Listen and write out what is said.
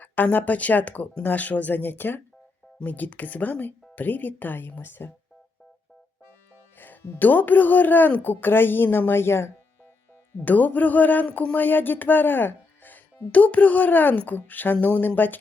А на початку нашого заняття ми, дітки, з вами привітаємося. Доброго ранку, країна моя! Доброго ранку, моя дітвора! Доброго ранку, шановним батькам!